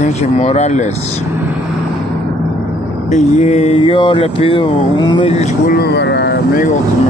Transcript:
Morales. Y yo le pido un mil disculpas para amigos que me